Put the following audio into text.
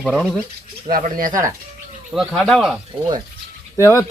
ભરવાનું છે. તો આપણે નેસાડા. પેલા ખાડાવાળા? ઓય. તે હવે.